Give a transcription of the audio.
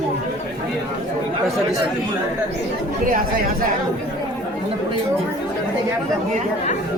प्रसादीसाठी.